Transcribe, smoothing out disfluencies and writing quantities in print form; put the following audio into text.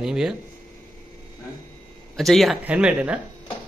नहीं भैया, अच्छा ये हैंडमेड है ना?